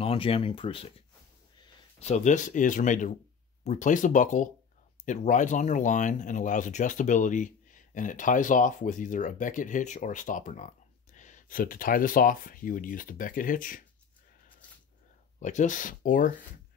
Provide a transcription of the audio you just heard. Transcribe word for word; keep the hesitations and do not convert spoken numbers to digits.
Non-jamming Prusik. So this is made to replace the buckle. It rides on your line and allows adjustability, and it ties off with either a Beckett hitch or a stopper knot. So to tie this off, you would use the Beckett hitch like this, or